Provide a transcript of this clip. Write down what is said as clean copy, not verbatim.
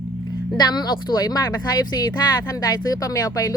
ดำออกสวยมากนะคะ FC ถ้าท่านใดซื้อป้าแมวไป